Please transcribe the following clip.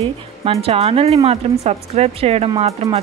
మన ఛానల్ని మాత్రం సబ్స్క్రైబ్ చేయడం మాత్రం.